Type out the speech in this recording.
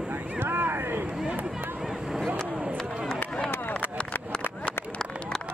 Nice.